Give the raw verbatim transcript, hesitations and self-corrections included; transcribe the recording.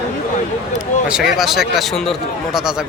দর্শক, এই পাশে একটা সুন্দর মোটা তাজা।